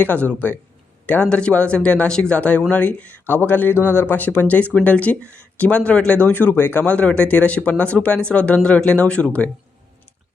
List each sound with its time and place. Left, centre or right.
0.0 s speech: left
1.3 s speech: centre